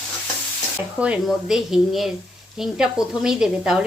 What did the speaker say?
দেখো এর মধ্যে হিংটা প্রথমেই দেবে, তাহলে।